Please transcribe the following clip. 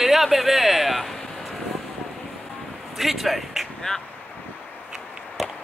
Ja, baby. 3-2. Ja.